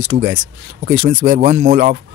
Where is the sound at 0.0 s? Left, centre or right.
Right.